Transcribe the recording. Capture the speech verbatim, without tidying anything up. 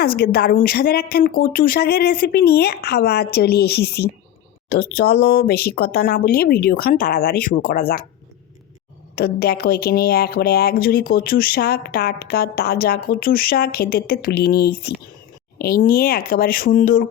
আজকে দারুণ স্বাদের একখান কচু শাকের রেসিপি নিয়ে আবার চলে এসেছি। তো চলো বেশি কথা না বলিয়ে ভিডিও খান তাড়াতাড়ি শুরু করা যাক। তো দেখো, এখানে একবারে এক ঝুড়ি কচুর শাক, টাটকা তাজা কচুর শাক খেতেতে তুলিয়ে নিয়েছি। এই নিয়ে একেবারে সুন্দর।